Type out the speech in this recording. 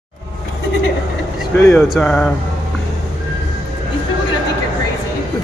It's video time. These people are going to think you're crazy.